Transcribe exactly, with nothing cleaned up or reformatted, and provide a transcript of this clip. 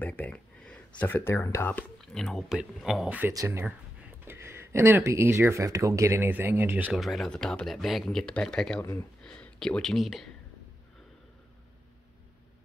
Backpack. Stuff it there on top and hope it all fits in there. And then it'd be easier if I have to go get anything. It just goes right out the top of that bag and get the backpack out and get what you need.